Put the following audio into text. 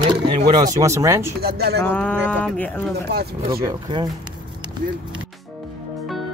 And what else? You want some ranch? Yeah, a little bit. A little bit, okay.